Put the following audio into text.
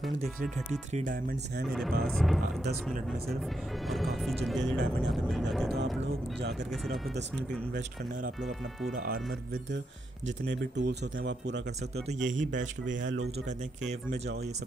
देख लिया 33 डायमंड्स हैं मेरे पास 10 मिनट में सिर्फ, और काफ़ी जल्दी जल्दी डायमंड यहाँ पे मिल जाते हैं। तो आप लोग जा करके सिर्फ आपको 10 मिनट इन्वेस्ट करना है और आप लोग अपना पूरा आर्मर विद जितने भी टूल्स होते हैं वो आप पूरा कर सकते हो। तो यही बेस्ट वे है। लोग जो कहते हैं केव में जाओ ये सब।